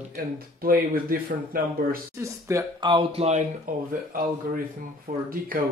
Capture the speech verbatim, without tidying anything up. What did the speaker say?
and play with different numbers. This is the outline of the algorithm for decode.